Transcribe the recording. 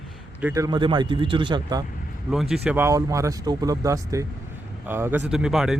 डिटेलमध्ये माहिती विचारू शकता. लोनची सेवा ऑल महाराष्ट्र उपलब्ध असते. कसं तुम्ही भाड्याने.